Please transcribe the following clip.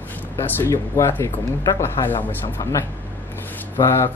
Đã sử dụng qua thì cũng rất là hài lòng về sản phẩm này. Và.